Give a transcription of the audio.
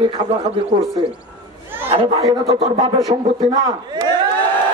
খাবলা খাবলি করছে। আরে ভাই, এটা তো তোর বাপের সম্পত্তি না।